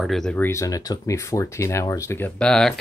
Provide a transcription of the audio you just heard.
Part of the reason it took me 14 hours to get back.